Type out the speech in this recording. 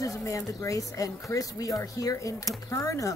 This is Amanda Grace and Chris. We are here in Capernaum.